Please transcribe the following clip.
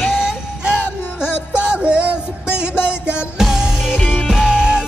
And that forest, baby, got lady.